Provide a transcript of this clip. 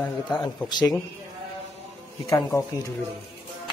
Kita unboxing ikan koki dulu teman.